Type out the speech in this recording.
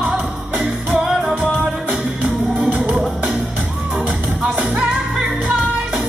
Is what I wanna do. I sacrifice.